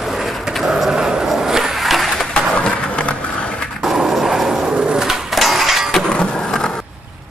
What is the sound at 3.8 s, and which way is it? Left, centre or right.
Skateboard, centre.